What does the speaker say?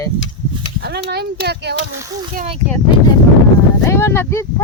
હાલો ને એમ કે ઓલું શું કહેવાય કે થઈ જાય, પણ રવિવારના દી જ.